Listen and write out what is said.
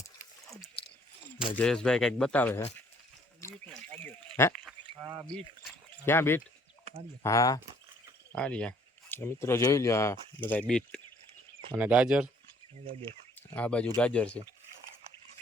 ને જયેશભાઈ કંઈક બતાવે છે. હે? હા, બીટ. ક્યાં બીટ? હા, આ રહ્યા. તો મિત્રો, જોઈ લ્યો, આ બધા બીટ અને ગાજર. આ બાજુ ગાજર છે.